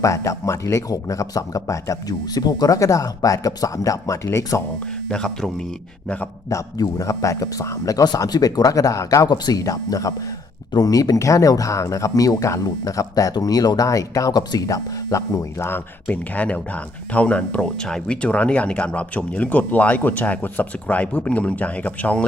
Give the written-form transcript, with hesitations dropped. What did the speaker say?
8 ดับมาที่เลข6นะครับ3กับ 8 ดับอยู่ 16 กรกฎาคม8กับ 3 ดับมาที่เลข2นะครับตรงนี้นะครับดับอยู่นะครับ8กับ 3 แล้วก็ 31 กรกฎาคม9กับ 4 ดับนะครับ ตรงนี้เป็นแค่แนวทางนะครับ มีโอกาสหลุดนะครับ แต่ตรงนี้เราได้ 9 กับ 4 ดับ หลักหน่วยล่าง เป็นแค่แนวทาง เท่านั้นโปรดใช้วิจารณญาณในการรับชม อย่าลืมกดไลค์ กดแชร์ กด Subscribe เพื่อเป็นกำลังใจให้กับช่อง